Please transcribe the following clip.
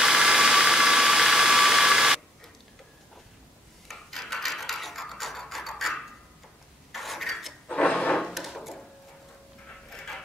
(no speech)